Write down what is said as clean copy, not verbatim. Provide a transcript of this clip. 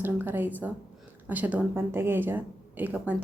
करायचं. अशा दोन पंत्या घ्यायच्या, एका पंत्या.